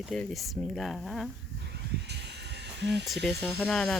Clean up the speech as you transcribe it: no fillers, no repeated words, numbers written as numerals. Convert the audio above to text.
들 있습니다. 집에서 하나하나.